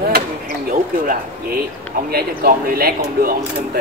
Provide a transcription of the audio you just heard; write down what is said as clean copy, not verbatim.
Thằng Vũ kêu là vậy ông giấy cho con đi, lát con đưa ông thêm tiền.